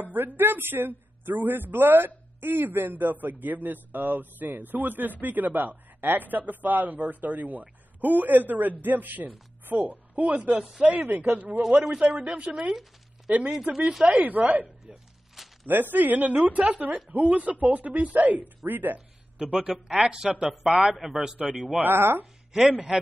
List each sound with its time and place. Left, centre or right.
0.0 s a woman's voice: right
11.7 s a man's voice: right
18.9 s speech: right
20.7 s a man's voice: right
21.7 s speech: right
22.6 s speech: right